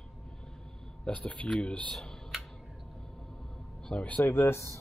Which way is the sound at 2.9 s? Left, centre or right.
Centre.